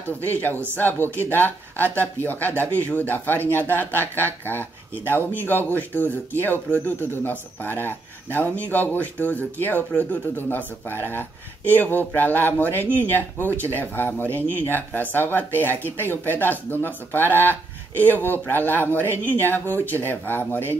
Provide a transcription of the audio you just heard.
Veja o sabor que dá a tapioca da biju, da farinha da tacacá. E dá o mingau gostoso, que é o produto do nosso Pará. Dá o mingau gostoso, que é o produto do nosso Pará. Eu vou pra lá, moreninha, vou te levar, moreninha, pra Salvaterra, que tem um pedaço do nosso Pará. Eu vou pra lá, moreninha, vou te levar, moreninha.